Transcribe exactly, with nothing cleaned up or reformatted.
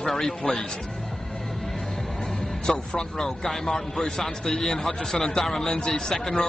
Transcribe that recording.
Very pleased. So front row, Guy Martin, Bruce Anstey, Ian Hutchison and Darren Lindsay. Second row,